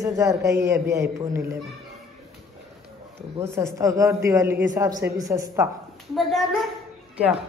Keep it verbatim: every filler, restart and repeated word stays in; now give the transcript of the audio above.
हजार का ये अभी आईफोन इलेवन, तो बहुत सस्ता होगा और दिवाली के हिसाब से भी सस्ता। बनाना। क्या?